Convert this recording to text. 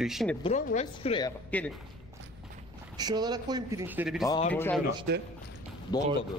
Şimdi brown rice şuraya bak, gelin. Şuralara koyun pirinçleri, birisi Aa, pirinç almıştı. Dolmadı.